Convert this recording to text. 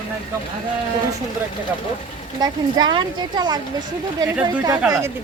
একদম খুবই সুন্দর একটা কাপড়। দেখেন, যার যেটা লাগবে শুধু ডেলিভারি চার্জ আগে দিবেন।